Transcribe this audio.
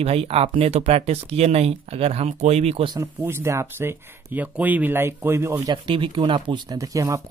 भाई आपने तो प्रैक्टिस किए नहीं, अगर हम कोई भी क्वेश्चन पूछ दें आपसे या कोई भी लाइक कोई भी ऑब्जेक्टिव ही क्यों ना पूछते हैं। देखिए हम आपको।